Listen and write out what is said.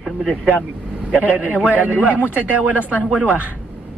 من السامي. هو اللي متداول أصلا هو الواخ.